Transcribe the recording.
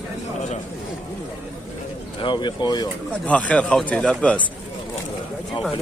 هاوي طيور. ها خير خوتي، لاباس.